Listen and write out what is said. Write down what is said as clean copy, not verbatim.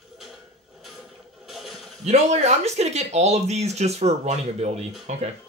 You know, Larry, I'm just gonna get all of these just for running ability. Okay.